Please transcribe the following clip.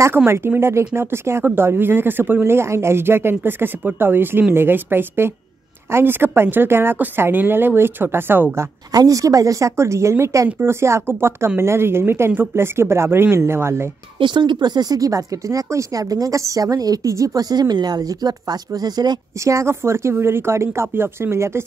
आपको मल्टीमीडिया देखना हो तो इसके आपको डॉल्बी विजन का सपोर्ट मिलेगा एंड HDR10+ का सपोर्ट तो ऑब्वियसली मिलेगा इस प्राइस पे। एंड इसका punch hole camera आपको साइड मिलने वाला है, वो एक छोटा सा होगा। एंड इसके बेजल से आपको Realme 10 Pro से आपको बहुत कम मिलना है, Realme 10 Pro Plus के बराबर ही मिलने वाला है। इस फोन की प्रोसेसर की बात करते हैं, आपको स्नैपड्रैगन का 780G processor मिलने वाला है, जो कि बहुत फास्ट प्रोसेसर है। इसके आपको 4K video recording का भी ऑप्शन मिल जाता है।